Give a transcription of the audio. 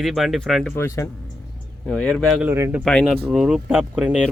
ఇది బండి front position. Air బ్యాగులు రెండు పైన రూఫ్ టాప్కు రెండు ఎయిర్.